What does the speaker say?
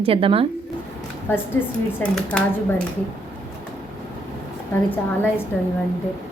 చేద్దామా? First sweets అండి, కాజు బర్ఫీ. నాకు చాలా ఇష్టం ఇవంటే.